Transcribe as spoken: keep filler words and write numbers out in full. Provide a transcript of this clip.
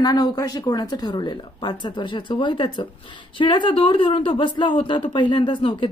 नौका शिकवण्याचं ठरवलेलं. पाच सात वर्षाचं वय त्याचं. शिड्याचा दोर धरून तो बसला होता. तो पहिल्यांदाच नौकेत.